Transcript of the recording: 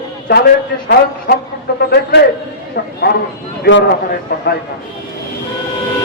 চালের যে স্বয়ং সম্পূর্ণতা দেখলে মানুষ জিয়াউর রহমানের কথাই মানে।